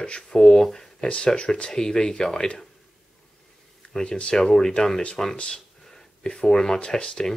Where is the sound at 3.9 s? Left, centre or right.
Centre.